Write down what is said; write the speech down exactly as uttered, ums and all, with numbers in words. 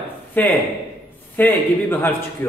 F, F gibi bir harf çıkıyor.